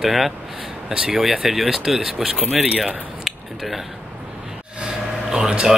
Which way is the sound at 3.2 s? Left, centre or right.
Centre.